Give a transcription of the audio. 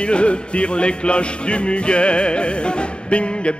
Tire les cloches du muguet. Bing.